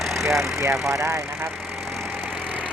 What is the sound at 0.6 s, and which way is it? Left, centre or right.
Speech, right.